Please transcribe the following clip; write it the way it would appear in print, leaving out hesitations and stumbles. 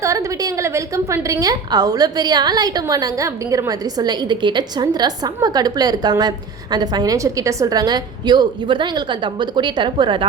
திறந்து விட்டு எங்களை welcome பண்றீங்க, அவ்வளோ பெரிய ஆள் ஆயிட்டோமா நாங்க அப்படிங்கிற மாதிரி சொல்ல, இதை கேட்ட சந்திரா செம்ம கடுப்புல இருக்காங்க. அந்த ஃபைனான்சியர் கிட்ட சொல்றாங்க, யோ இவர் தான் எங்களுக்கு அந்த 50 கோடியை தரப்போறாரா?